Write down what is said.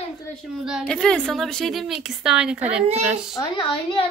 Tıraşım daha güzel. Efe, sana bir şey diyeyim mi? İkisi de aynı kalem tıraş. Anne, aynı yer.